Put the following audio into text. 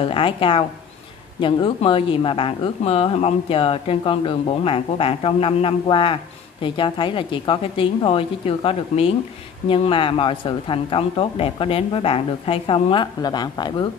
Ái cao. Những ước mơ gì mà bạn ước mơ hay mong chờ trên con đường bổn mạng của bạn trong 5 năm qua thì cho thấy là chỉ có cái tiếng thôi chứ chưa có được miếng. Nhưng mà mọi sự thành công tốt đẹp có đến với bạn được hay không á, là bạn phải bước.